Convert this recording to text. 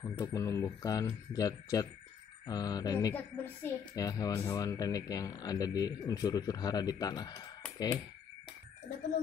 Untuk menumbuhkan zat-zat renik ya, hewan-hewan renik yang ada di unsur-unsur hara di tanah. Oke.